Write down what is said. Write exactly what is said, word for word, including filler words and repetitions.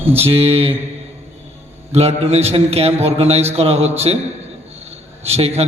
যে blood donation camp organise করা হচ্ছে, সেইখানে।